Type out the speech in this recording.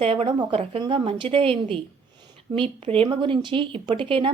తేవడం ఒక రకంగా మంచిదే అయింది. మీ ప్రేమ గురించి ఇప్పటికైనా.